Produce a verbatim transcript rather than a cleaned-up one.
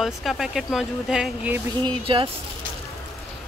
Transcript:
का पैकेट मौजूद है, ये भी जस्ट।